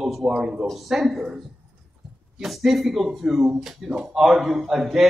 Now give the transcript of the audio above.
Those who are in those centers, it's difficult to, argue against.